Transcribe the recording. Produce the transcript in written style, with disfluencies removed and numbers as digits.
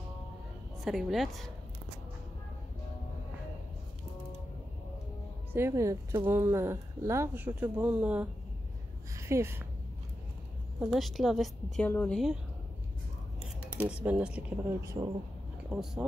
سريولات زوينين، توبهم large وتوبهم خفيف. هذا شفت la veste ديالو لهيه بالنسبة للناس اللي كيبغيو يلبسوا l'ensemble.